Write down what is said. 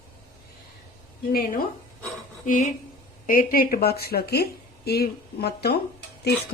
నేను ఈ air tight బాక్స్లోకి ఈ మొత్తం తీసుకు.